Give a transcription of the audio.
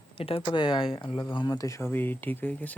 এটার পরে আল্লাহর রহমতে সবই ঠিক হয়ে গেছে।